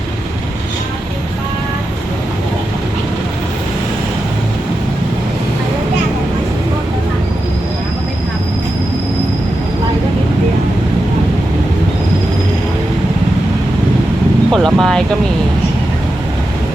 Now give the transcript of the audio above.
ผลไม้ก็มี